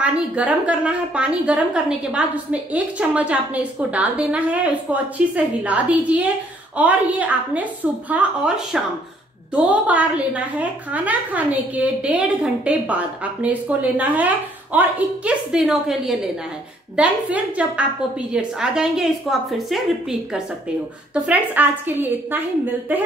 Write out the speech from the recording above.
पानी गर्म करना है। पानी गर्म करने के बाद उसमें 1 चम्मच आपने इसको डाल देना है, इसको अच्छी से हिला दीजिए और ये आपने सुबह और शाम 2 बार लेना है। खाना खाने के 1.5 घंटे बाद आपने इसको लेना है और 21 दिनों के लिए लेना है। Then फिर जब आपको पीरियड्स आ जाएंगे इसको आप फिर से रिपीट कर सकते हो। तो फ्रेंड्स आज के लिए इतना ही, मिलते हैं।